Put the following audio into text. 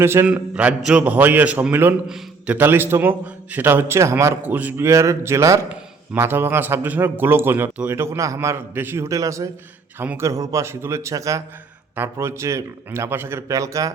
শুনেছেন রাজ্য ভাওয়াইয়া সম্মেলন 43তম, সেটা হচ্ছে আমার কোচবিহার জেলার মাথাভাঙা সাব ডিভিশনের গোলকগঞ্জ। তো এটা কোনো আমার দেশি হোটেল আছে, শামুকের হরপা, শীতলের ছাকা, তারপর হচ্ছে নাপা শাকের পেলকা।